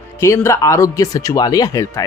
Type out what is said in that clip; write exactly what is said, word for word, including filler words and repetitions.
ಕೇಂದ್ರ ಆರೋಗ್ಯ ಸಚಿವಾಲಯ ಹೇಳ್ತಾ ಇದೆ.